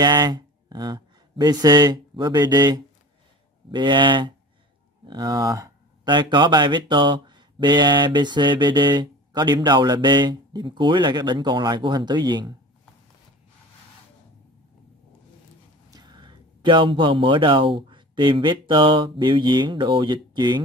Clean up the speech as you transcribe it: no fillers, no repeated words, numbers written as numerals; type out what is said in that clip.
BC với BD. BA, ta có ba vectơ BA, BC, BD, có điểm đầu là B, điểm cuối là các đỉnh còn lại của hình tứ diện. Trong phần mở đầu, tìm vectơ biểu diễn độ dịch chuyển.